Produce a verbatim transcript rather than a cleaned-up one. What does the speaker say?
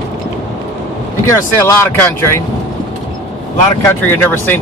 You're gonna see a lot of country. A lot of country you've never seen.